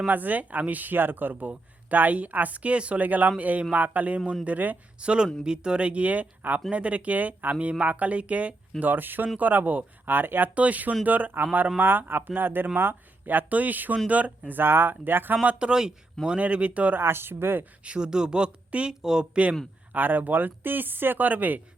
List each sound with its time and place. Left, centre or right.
0.1 s speech: right
4.9 s speech: right
8.8 s speech: right
10.1 s speech: right
10.5 s speech: right
11.8 s speech: right
14.6 s speech: right
15.4 s speech: right
17.0 s speech: right
17.8 s speech: right
19.9 s speech: right